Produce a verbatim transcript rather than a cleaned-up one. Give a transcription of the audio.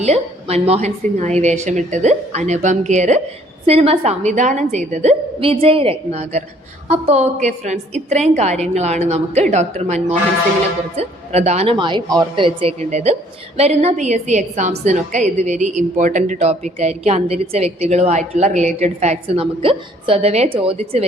മൻമോഹൻ സിംഗ് ആയി വേഷമിട്ടത് അനുപം ഖേർ. സിനിമ സംവിധാനം ചെയ്തത് വിജയ് രത്നാകർ. അപ്പോൾ ഓക്കെ ഫ്രണ്ട്സ്, ഇത്രയും കാര്യങ്ങളാണ് നമുക്ക് ഡോക്ടർ മൻമോഹൻ സിംഗിനെ കുറിച്ച് പ്രധാനമായും ഓർത്ത് വെച്ചേക്കേണ്ടത്. വരുന്ന P S C എക്സാംസിനൊക്കെ ഇത് very important topic ആയിരിക്കും. അന്തരിച്ച വ്യക്തികളുമായിട്ടുള്ള റിലേറ്റഡ് ഫാക്ട്സ് നമുക്ക് സ്വതവേ ചോദിച്ച്.